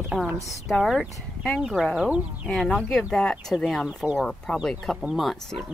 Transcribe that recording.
Start and Grow, and I'll give that to them for probably a couple months.